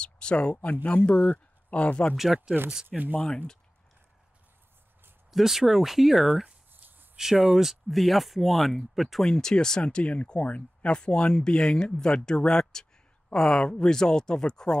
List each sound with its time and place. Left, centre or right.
0.0 s speech: centre
2.1 s speech: centre
5.3 s speech: centre
6.7 s a sound: right
7.5 s speech: centre
9.2 s speech: centre